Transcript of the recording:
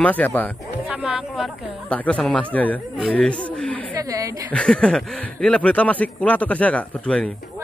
Mas siapa? Sama keluarga. Tak kira sama masnya ya. Wis. Masnya gak ada. Ini boleh tahu masih kuliah atau kerja, Kak, berdua ini?